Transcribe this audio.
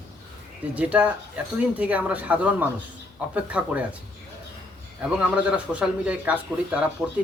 যে যেটা এতদিন থেকে আমরা সাধারণ মানুষ অপেক্ষা করে আছি এবং আমরা যারা সোশ্যাল মিডিয়ায় কাজ করি তারা প্রতি।